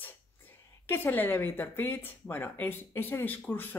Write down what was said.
¿Qué es el elevator pitch? Bueno, es ese discurso.